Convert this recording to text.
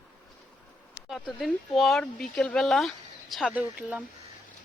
কতদিন পর বিকেলবেলা ছাদে উঠলাম।